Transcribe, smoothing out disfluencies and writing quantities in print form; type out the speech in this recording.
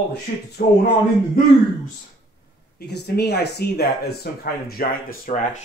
All the shit that's going on in the news. Because to me, I see that as some kind of giant distraction.